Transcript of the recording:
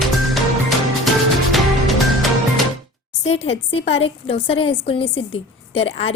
શેઠ HC Parekh Navsari હાઈસ્કૂલની સિદ્ધિ, ત્યારે આ.